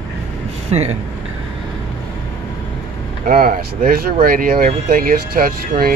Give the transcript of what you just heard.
Alright, so there's your radio. Everything is touchscreen.